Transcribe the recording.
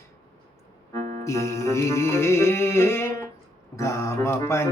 ఏ గామ.